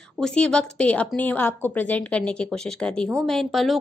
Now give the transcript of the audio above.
उसी वक्त पे अपने आप को प्रेजेंट करने की कोशिश कर रही हूँ। मैं इन पलों।